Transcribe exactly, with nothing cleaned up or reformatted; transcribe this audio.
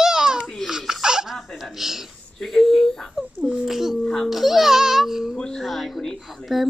ข้อสี่ภาพเป็นแบบนี้ ช่วยกันเก่งค่ะ ถามก่อนว่าผู้ชายคนนี้ทำอะไรอยู่